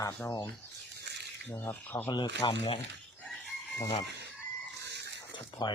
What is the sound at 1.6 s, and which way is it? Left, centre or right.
Speech, left.